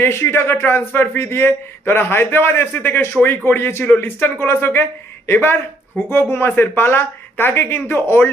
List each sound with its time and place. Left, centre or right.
0.0 s speech: left